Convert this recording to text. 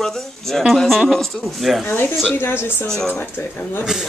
Brother. Yeah. Class heroes too. Yeah. I like that you guys are so eclectic. I'm loving it.